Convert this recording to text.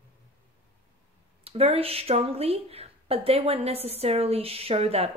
very strongly, but they won't necessarily show that.